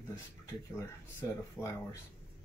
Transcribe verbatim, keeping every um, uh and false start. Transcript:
This particular set of flowers.